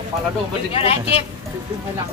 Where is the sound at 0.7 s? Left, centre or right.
Left.